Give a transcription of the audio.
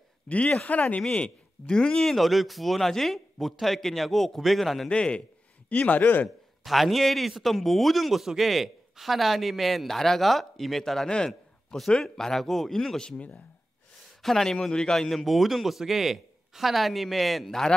네 하나님이 능히 너를 구원하지 못하였겠냐고 고백을 하는데, 이 말은 다니엘이 있었던 모든 곳 속에 하나님의 나라가 임했다라는 것을 말하고 있는 것입니다. 하나님은 우리가 있는 모든 곳 속에 하나님의 나라.